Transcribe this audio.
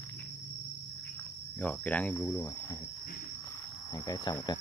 Rồi cái đáng em luôn rồi. Hai cái xong rồi đó.